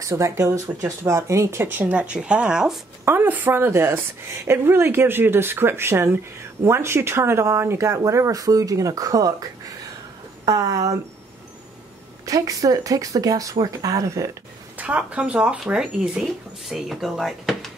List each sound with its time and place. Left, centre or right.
0.0 s speech: right
1.7 s a woman's voice: right
3.1 s a woman's voice: right
10.4 s speech: right
12.3 s speech: right
15.0 s a woman's voice: centre
16.3 s speech: centre